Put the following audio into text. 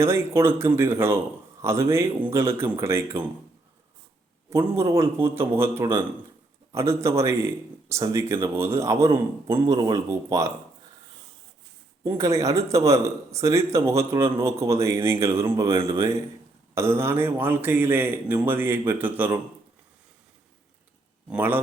எதை கொடுக்கின்றீர்களோ அதுவே உங்களுக்கும் கிடைக்கும். புன்முறுவல் பூத்த முகத்துடன் அடுத்தவரை சந்திக்கின்ற போது அவரும் புன்முறுவல் பூப்பார். உங்களை அடுத்தவர் சிரித்த முகத்துடன் நோக்குவதை நீங்கள் விரும்ப வேண்டுமே. அதுதானே வாழ்க்கையிலே நிம்மதியை பெற்றுத்தரும். மலர்.